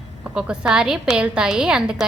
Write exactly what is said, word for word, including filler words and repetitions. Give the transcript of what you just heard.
ఒక్కొక్కసారి పేలుతాయి, అందుకని.